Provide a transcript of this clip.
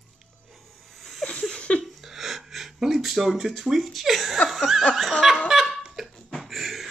My lip's starting to twitch.